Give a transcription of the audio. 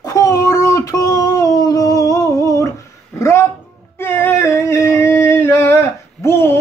Kurtulur Rabbi ile bu.